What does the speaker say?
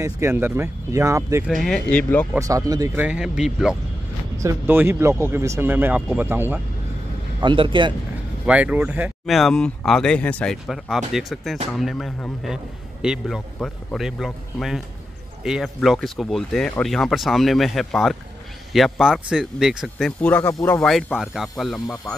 इसके अंदर में यहाँ आप देख रहे हैं ए ब्लॉक और साथ में देख रहे हैं बी ब्लॉक। सिर्फ दो ही ब्लॉकों के विषय में मैं आपको बताऊंगा। अंदर के वाइड रोड है। में हम आ गए हैं साइड पर, आप देख सकते हैं सामने में हम हैं ए ब्लॉक पर और ए ब्लॉक में AF block इसको बोलते हैं। और यहाँ पर सामने में है पार्क, या पार्क से देख सकते हैं पूरा का पूरा वाइड पार्क है आपका, लंबा पार्क।